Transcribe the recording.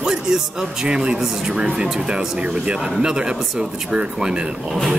What is up, Jamily? This is Jamiroquai 2000 here with yet another episode of the Jamiroquai Minute, all the way